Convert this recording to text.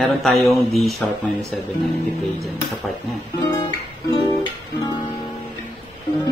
Meron tayong D sharp minor 7 na i-play dyan sa part na yan.